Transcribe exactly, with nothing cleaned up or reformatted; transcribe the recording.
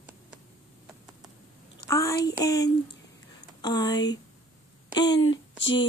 I N I N G.